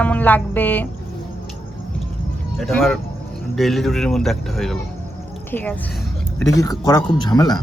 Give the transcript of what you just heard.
কেমন লাগবে। এটা আমার ডেইলি রুটিনের মধ্যে একটা হয়ে গেল। ঠিক আছে। এটা কি করা খুব ঝামেলা?